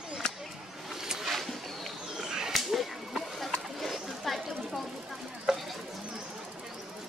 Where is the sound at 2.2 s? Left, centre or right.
Centre.